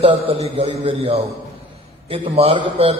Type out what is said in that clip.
تلی گلی میری آؤ۔ ات مارگ پے۔